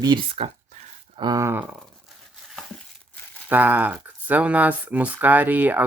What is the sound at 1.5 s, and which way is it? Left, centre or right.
Speech, right.